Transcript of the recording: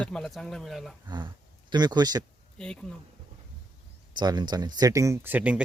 मला चांगला मिळाला. हां, तुम्ही खुश आहेत? एक नंबर. चालेल चालेल. सेटिंग.